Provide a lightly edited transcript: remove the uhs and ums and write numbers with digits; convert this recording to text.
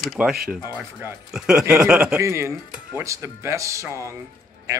The question. Oh, I forgot. In your opinion, what's the best song